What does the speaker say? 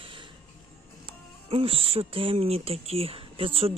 Ну, все темні такі. 500.